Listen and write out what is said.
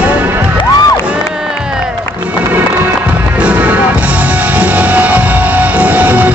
(no speech)